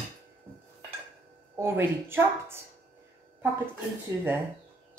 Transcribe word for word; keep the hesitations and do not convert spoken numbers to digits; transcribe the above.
Already chopped. Pop it into the